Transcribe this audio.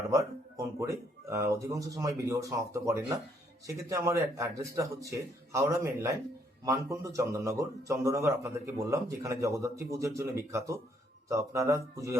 বারবার ফোন করে অধিকাংশ সময় ভিডিও সমাপ্ত করেন না। সেক্ষেত্রে আমার অ্যাড্রেসটা হচ্ছে হাওড়া মেন লাইন, মানকুণ্ডু, চন্দননগর। চন্দননগর আপনাদেরকে বললাম, যেখানে জগদ্ধাত্রী পুজোর জন্য বিখ্যাত। তো আপনারা পুজোয়